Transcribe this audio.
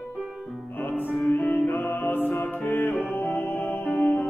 熱い情けを。